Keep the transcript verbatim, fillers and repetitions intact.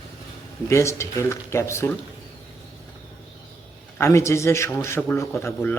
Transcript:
Best health capsule. আমি যে যে সমস্যাগুলোর কথা বললাম।